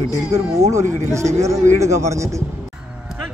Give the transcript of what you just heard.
കിട്ടി, എനിക്കൊരു ബോൾ പോലും കിട്ടിയില്ല. ഷെബീറിന്റെ വീടൊക്കെ പറഞ്ഞിട്ട്.